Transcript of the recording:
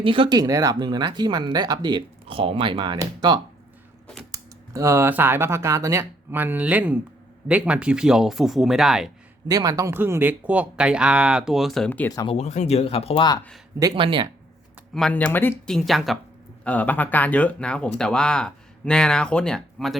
นี่ก็เก่งในระดับหนึ่งนะที่มันได้อัปเดตของใหม่มาเนี่ยก็ สายบรรพการตอนเนี้ยมันเล่น deck มัน pure ๆ full ๆไม่ได้ deck มันต้องพึ่ง deck พวกไกอาตัวเสริมเกรดสามอาวุธค่อนข้างเยอะครับ เพราะว่า deck มันเนี่ย มันยังไม่ได้จริงจังกับ บรรพการเยอะนะครับผมแต่ว่าในอนาคตเนี่ยมันจะ